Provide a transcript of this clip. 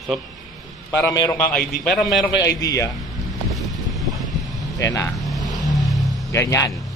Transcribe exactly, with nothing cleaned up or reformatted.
So, para meron kang idea, para meron kang idea. Ayan na. Ganyan.